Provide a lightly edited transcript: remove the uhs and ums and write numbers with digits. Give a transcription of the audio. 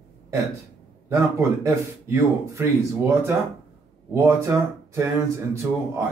it. لا نقول if you freeze water, water turns into ice.